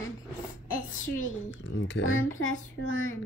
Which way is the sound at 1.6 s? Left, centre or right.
Left.